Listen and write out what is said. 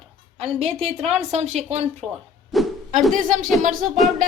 અને 2થી 3 ચમચી કોર્નફ્લોર, અડધી ચમચી મરચું પાવડર.